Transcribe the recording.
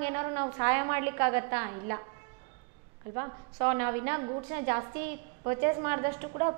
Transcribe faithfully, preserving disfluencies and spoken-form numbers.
ಏನಾದ್ರು ನಾವು ಸಹಾಯ ಮಾಡಲಿಕ್ಕಾಗತ್ತಾ? ಇಲ್ಲ ಅಲ್ವಾ? ಸೊ ನಾವಿನ್ನ ಗೂಡ್ಸ್ನ ಜಾಸ್ತಿ ಪರ್ಚೇಸ್ ಮಾಡಿದಷ್ಟು ಕೂಡ.